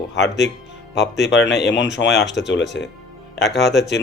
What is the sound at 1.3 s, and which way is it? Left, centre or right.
Speech, left.